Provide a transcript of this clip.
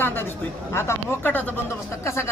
कांदा दिसतोय. आता मोकाटाचा बंदोबस्त कसा?